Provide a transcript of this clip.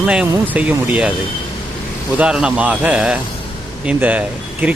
நிர்ணயமும் செய்ய முடியாது. உதாரணமாக இந்த